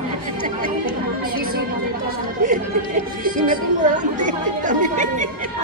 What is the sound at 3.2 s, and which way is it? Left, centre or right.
Chatter, right.